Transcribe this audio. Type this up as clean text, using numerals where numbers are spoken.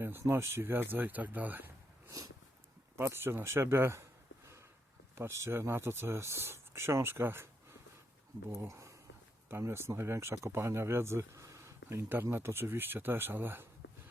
Umiejętności, wiedzę i tak dalej. Patrzcie na siebie, patrzcie na to, co jest w książkach, bo tam jest największa kopalnia wiedzy. Internet oczywiście też, ale